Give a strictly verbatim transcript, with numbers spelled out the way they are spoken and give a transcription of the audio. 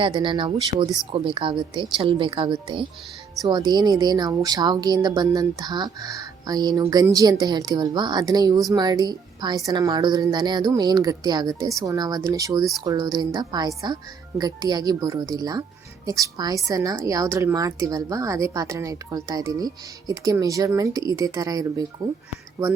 ಅದನ್ನು ನಾವು ಶೋಧಿಸ್ಕೋಬೇಕಾಗುತ್ತೆ, ಚೆಲ್ಲಬೇಕಾಗುತ್ತೆ. ಸೊ ಅದೇನಿದೆ, ನಾವು ಶಾವಿಗೆಯಿಂದ ಬಂದಂತಹ ಏನು ಗಂಜಿ ಅಂತ ಹೇಳ್ತೀವಲ್ವ, ಅದನ್ನು ಯೂಸ್ ಮಾಡಿ ಪಾಯಸನ ಮಾಡೋದ್ರಿಂದನೇ ಅದು ಮೇನ್ ಗಟ್ಟಿ ಆಗುತ್ತೆ. ಸೊ ನಾವು ಅದನ್ನು ಶೋಧಿಸ್ಕೊಳ್ಳೋದ್ರಿಂದ ಪಾಯಸ ಗಟ್ಟಿಯಾಗಿ ಬರೋದಿಲ್ಲ. ನೆಕ್ಸ್ಟ್ ಪಾಯಸನ ಯಾವುದ್ರಲ್ಲಿ ಮಾಡ್ತೀವಲ್ವ, ಅದೇ ಪಾತ್ರೆನ ಇಟ್ಕೊಳ್ತಾ ಇದ್ದೀನಿ. ಇದಕ್ಕೆ ಮೆಷರ್ಮೆಂಟ್ ಇದೇ ಥರ ಇರಬೇಕು. ಒಂದು.